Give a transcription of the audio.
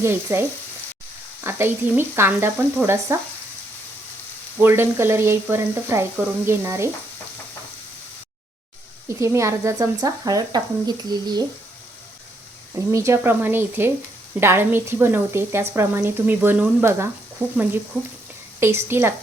घ्यायचा आहे. आता इथे मी कांदा पण थोडासा गोल्डन कलर येईपर्यंत फ्राय करून घेणार आहे. इथे मी अर्धा चमचा हळद टाकून घेतलेली आहे आणि मी ज्याप्रमाणे इथे डाळ मेथी बनवते त्याचप्रमाणे तुम्ही बनवून बघा, खूप म्हणजे खूप टेस्टी लागते.